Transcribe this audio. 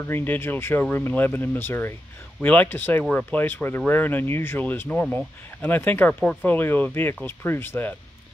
Evergreen Digital Showroom in Lebanon, Missouri. We like to say we're a place where the rare and unusual is normal, and I think our portfolio of vehicles proves that.